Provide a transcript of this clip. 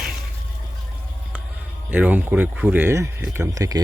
এরকম করে খুঁড়ে এখান থেকে।